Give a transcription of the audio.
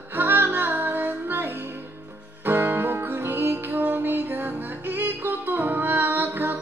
離れない。僕に興味がないことは分かっ。